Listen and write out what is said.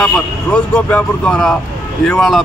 రోజుకో పేపర్ ద్వారా ఇవాళ.